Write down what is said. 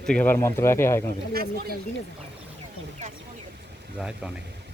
এবার মন্ত্র একই হয় কোনোদিন যায় তো অনেকে।